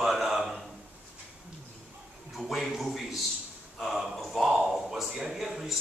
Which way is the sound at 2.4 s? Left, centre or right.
Centre.